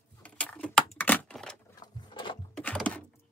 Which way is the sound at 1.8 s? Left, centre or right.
Centre.